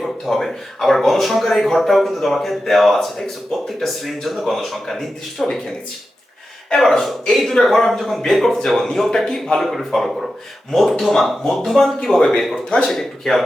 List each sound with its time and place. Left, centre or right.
0.0 s speech: centre
6.7 s speech: centre